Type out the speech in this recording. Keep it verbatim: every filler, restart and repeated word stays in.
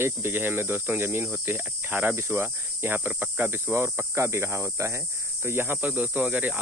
एक बीघे में दोस्तों ज़मीन होती है अट्ठारह बिस्वा। यहाँ पर पक्का बिस्वा और पक्का बीघा होता है। तो यहाँ पर दोस्तों अगर।